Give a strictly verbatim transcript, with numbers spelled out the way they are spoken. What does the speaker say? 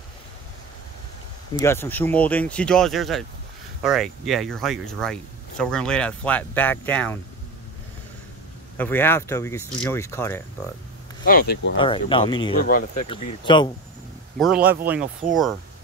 You got some shoe molding. See, Jaws, there's that. All right, yeah, your height is right. So we're gonna lay that flat back down. If we have to, we can, we can always cut it, but I don't think we'll have to. All right, No, me neither. We'll run a thicker bead. So we're leveling a floor.